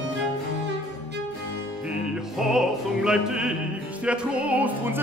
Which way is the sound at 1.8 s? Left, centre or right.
Centre.